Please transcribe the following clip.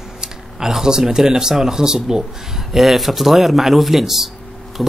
على خصائص ال material نفسها وعلى خصائص الضوء. فبتتغير مع ال wavelength.